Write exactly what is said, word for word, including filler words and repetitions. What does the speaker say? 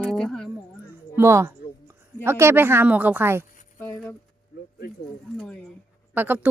จะหาหมอนะ บ่ เอาแกไปหาหมอกับใคร ไปกับ หน่อย ไปกับ